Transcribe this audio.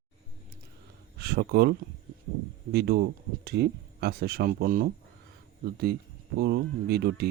সকল ভিডিওটি আছে সম্পূর্ণ। যদি পুরো ভিডিওটি।